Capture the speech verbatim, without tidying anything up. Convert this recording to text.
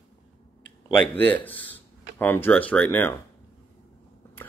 Like this, how I'm dressed right now.